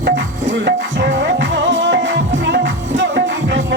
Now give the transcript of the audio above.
వృక్షోద్వాల.